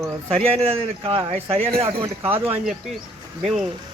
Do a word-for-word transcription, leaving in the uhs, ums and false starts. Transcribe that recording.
సరి అయినది కా సరి అనేది అటువంటి కాదు అని చెప్పి మేము.